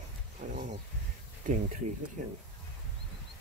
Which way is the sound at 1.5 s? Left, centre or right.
Right.